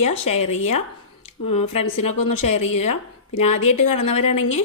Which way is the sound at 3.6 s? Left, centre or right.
Left.